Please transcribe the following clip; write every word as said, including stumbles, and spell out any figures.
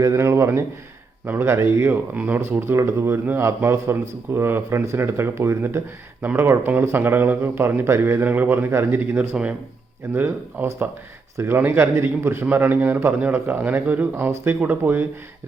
പരിവേദനകൾ പറഞ്ഞ് നമ്മൾ കരയുകയോ നമ്മുടെ സുഹൃത്തുക്കളുടെ അടുത്ത് പോയിരുന്ന് ആത്മാർത്ഥ ഫ്രണ്ട്സ് ഫ്രണ്ട്സിന്റെ അടുത്തൊക്കെ പോയിരുന്നിട്ട് നമ്മുടെ കുഴപ്പങ്ങളും സങ്കടങ്ങളൊക്കെ പറഞ്ഞ് പരിവേദനകളൊക്കെ പറഞ്ഞ് കരഞ്ഞിരിക്കുന്നൊരു സമയം എന്നൊരു അവസ്ഥ. സ്ത്രീകളാണെങ്കിൽ കരഞ്ഞിരിക്കും, പുരുഷന്മാരാണെങ്കിൽ അങ്ങനെ പറഞ്ഞു നടക്കുക, അങ്ങനെയൊക്കെ ഒരു അവസ്ഥയിൽ കൂടെ പോയി.